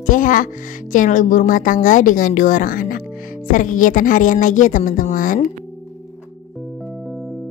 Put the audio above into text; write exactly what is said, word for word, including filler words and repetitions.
C H, channel ibu rumah tangga dengan dua orang anak. Share kegiatan harian lagi ya teman-teman.